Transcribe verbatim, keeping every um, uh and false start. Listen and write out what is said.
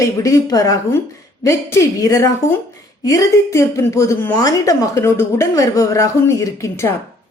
விடுவிப்பவராகவும் வெற்றி வீரராகவும் இறுதி தீர்ப்பின் போது மானிட மகனோடு உடன் வருபவராகவும் இருக்கின்றார்.